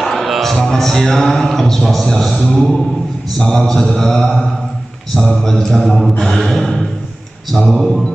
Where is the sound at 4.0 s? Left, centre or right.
Centre.